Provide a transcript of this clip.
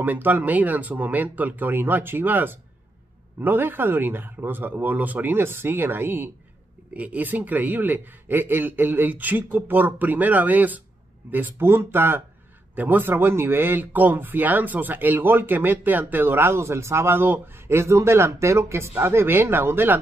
Comentó Almeyda en su momento, el que orinó a Chivas no deja de orinar, los orines siguen ahí. Es increíble. El chico por primera vez despunta, demuestra buen nivel, confianza. O sea, el gol que mete ante Dorados el sábado es de un delantero que está de vena, un delantero.